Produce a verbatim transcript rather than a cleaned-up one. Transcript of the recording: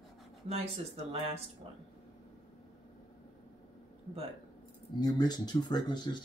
nice as the last one. But You're mixing two fragrances.